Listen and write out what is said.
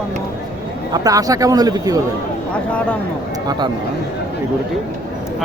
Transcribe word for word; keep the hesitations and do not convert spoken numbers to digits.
আপনার আশা কেমন হলে বিক্রি করবেন? আশা আটান্ন। আটান্ন। এই গরুটি।